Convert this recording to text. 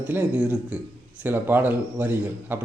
இது இருக்குது சில பாடல் வரிகள். அப்படி.